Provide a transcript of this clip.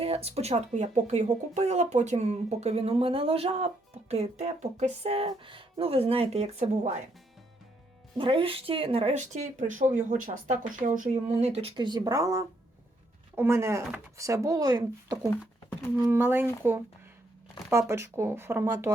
Спочатку я поки його купила, потім поки він у мене лежав, поки те, поки се. Ну, ви знаєте, як це буває. Нарешті, нарешті прийшов його час. Також я вже йому ниточки зібрала. У мене все було, таку маленьку папочку формату.